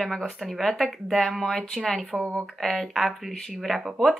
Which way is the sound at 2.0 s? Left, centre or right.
Centre.